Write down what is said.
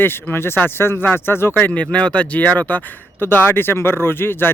म्हणजे शासनाचा जो काही निर्णय होता, GR होता, तो 10 डिसेंबर रोजी जारी.